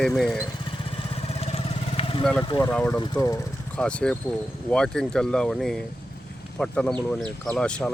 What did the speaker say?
ఏమే మెలకువ రావడంతో కాసేపు వాకింగ్కి వెళ్దామని పట్టణంలోని కళాశాల.